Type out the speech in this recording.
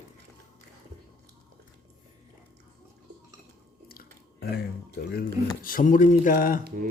아유, 또 선물입니다.